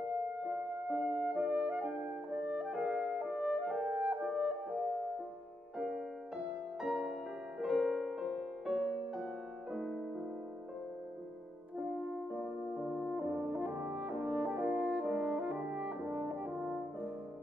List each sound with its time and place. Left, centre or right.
0.1 s music: right
2.8 s music: centre; by 4.6 s right
5.8 s music: centre
12.1 s music: centre
13.1 s french horn: right